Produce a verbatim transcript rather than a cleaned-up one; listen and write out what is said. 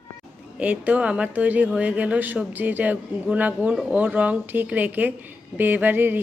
এই তো আমার তৈরি হয়ে গেল সবজির গুণাগুণ ও রং ঠিক রেখে বিয়েবাড়ির।